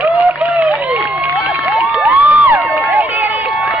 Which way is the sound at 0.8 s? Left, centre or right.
Right.